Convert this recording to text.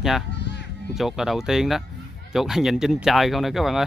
Nha. Chuột là đầu tiên đó. Chuột này nhìn trên trời không nè các bạn ơi.